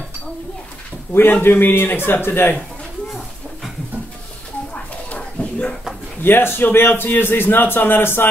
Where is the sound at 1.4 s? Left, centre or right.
Left.